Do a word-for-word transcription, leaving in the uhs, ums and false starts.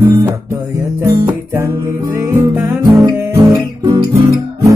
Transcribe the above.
Sabdaya dadi candi critane.